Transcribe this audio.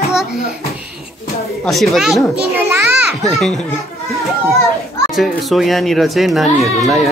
आशीर्वाद दिनु। सो यहाँनिर चाहिँ नानीहरूलाई।